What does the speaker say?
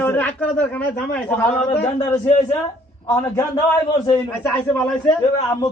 রাগ করা দরকার নাই, জামাই আইছে ভালো কথা। গেন্দারে সে হইছে, ওখানে গেন্দাও আই পড়ছে। আইছে আইছে, ভালো হইছে। এবার আম্মু।